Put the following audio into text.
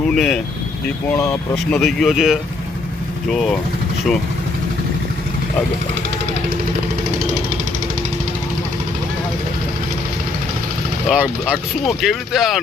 ને એ પણ પ્રશ્ન થઈ ગયો છે. જો શું આ શું કેવી રીતે આ?